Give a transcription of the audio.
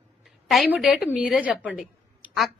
Time date మీరే చెప్పండి.